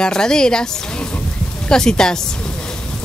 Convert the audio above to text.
Agarraderas, cositas.